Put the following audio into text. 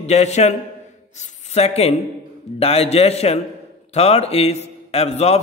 Second, digestion. Third is absorption.